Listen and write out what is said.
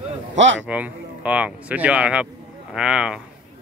ท้อง ครับผม ท้อง สุดยอดครับ อ้าว